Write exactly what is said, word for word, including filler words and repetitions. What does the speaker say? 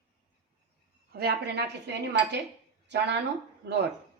હવે આપણે નાખીશું એની માથે ચણાનો લોટ.